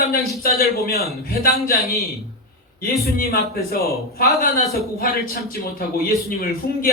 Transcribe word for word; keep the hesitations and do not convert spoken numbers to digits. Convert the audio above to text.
삼 장 십사 절 보면 회당장이 예수님 앞에서 화가 나서 그 화를 참지 못하고 예수님을 훈계.